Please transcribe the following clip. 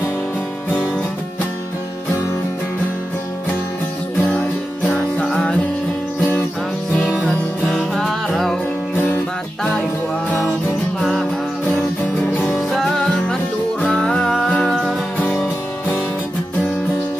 Subalit nasaan ang sikat ng araw, ba tayo ang humahang doon sa kanluran?